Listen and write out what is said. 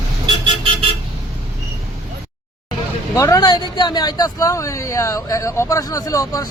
ঘটনা এদিক দিয়ে আমি আইতাসলাম, অপারেশন আছিল, অপারেশন।